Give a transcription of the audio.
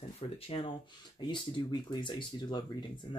For the channel. I used to do weeklies, I used to do love readings, and